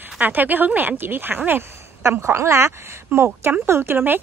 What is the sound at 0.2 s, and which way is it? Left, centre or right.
Speech, right.